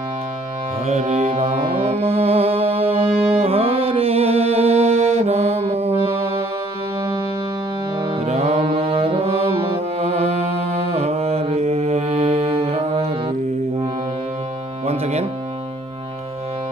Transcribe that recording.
Hare Rama, Hare Rama, Rama Rama, Hare Hare. Once again.